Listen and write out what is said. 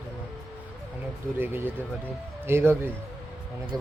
যেন অনেক দূর এগিয়ে যেতে পারি। এইভাবেই অনেকে।